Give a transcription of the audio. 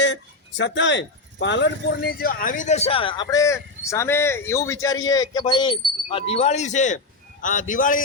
છતાંય પાલનપુરની જો આવી દશા, આપણે સામે એવું વિચારીએ કે ભાઈ આ દિવાળી છે, આ દિવાળી.